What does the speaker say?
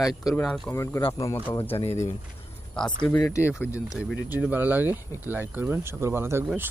Like করবেন আর comment করে আপনার মতামত জানিয়ে দেবেন। আজকের ভিডিওটি এ পর্যন্ত। এই ভিডিওটি যদি ভালো লাগে একটু লাইক করবেন। সকল ভালো থাকবেন।